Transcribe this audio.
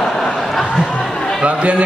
Latihannya.